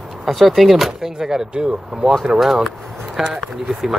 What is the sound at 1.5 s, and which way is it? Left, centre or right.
Speech, right.